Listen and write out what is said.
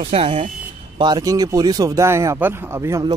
से आए हैं, पार्किंग की पूरी सुविधा है यहाँ पर। अभी हम लोग।